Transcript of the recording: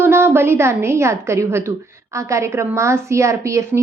બલિદાનને યાદ કર્યું હતું. આ કાર્યક્રમમાં સીઆરપીએફની